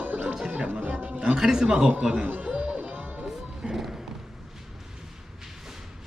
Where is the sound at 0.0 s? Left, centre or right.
Right.